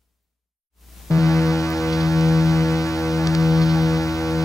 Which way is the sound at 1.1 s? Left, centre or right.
Left.